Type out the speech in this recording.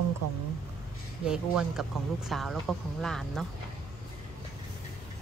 ของ ยายอ้วนกับของลูกสาวแล้วก็ของหลานเนาะ